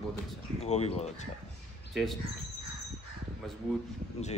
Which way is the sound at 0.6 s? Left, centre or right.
Left.